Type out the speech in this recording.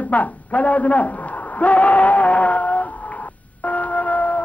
Kale ağzına. Gol!